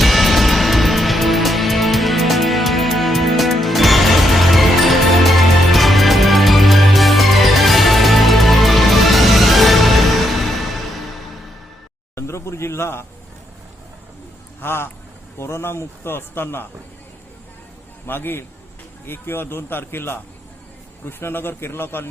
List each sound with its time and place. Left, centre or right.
0.0 s music: centre
12.1 s a sound: left
14.6 s a man's voice: left
18.0 s a man's voice: left